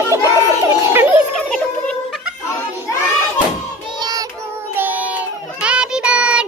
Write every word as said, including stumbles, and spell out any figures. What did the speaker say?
Happy birthday.